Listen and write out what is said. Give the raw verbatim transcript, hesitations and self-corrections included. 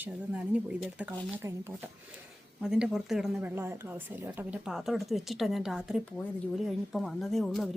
പക്ഷെ അത് നനഞ്ഞു പോയി. ഇതെടുത്ത് കളഞ്ഞാൽ കഴിഞ്ഞ് പോട്ടെ. അതിന്റെ പുറത്ത് കിടന്ന വെള്ളം ഗ്ലൗസിൽ കേട്ടോ. പിന്നെ പാത്രം എടുത്ത് വെച്ചിട്ടാണ് ഞാൻ രാത്രി പോയത്. ജോലി കഴിഞ്ഞിപ്പം വന്നതേ ഉള്ളൂ അവർ.